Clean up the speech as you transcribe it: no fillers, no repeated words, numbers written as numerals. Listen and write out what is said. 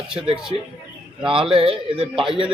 যাচ্ছে দেখছি, নাহলে এদের পাইয়ে।